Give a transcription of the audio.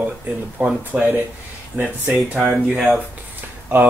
on the planet, and at the same time you have